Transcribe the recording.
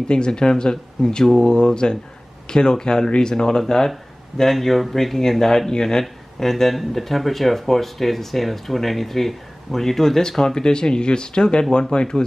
Things in terms of joules and kilocalories and all of that, then you're bringing in that unit, and then the temperature of course stays the same as 293. When you do this computation, you should still get 1.20